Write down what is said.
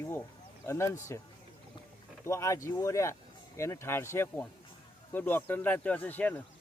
જીવો અનંત છે, તો આ જીવો રહ્યા એને ઠારશે કોણ? તો ડૉક્ટરના ત્યાં છે ને.